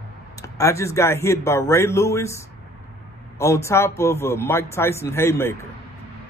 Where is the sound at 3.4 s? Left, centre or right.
Centre.